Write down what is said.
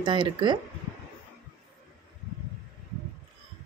தான் இருக்குது.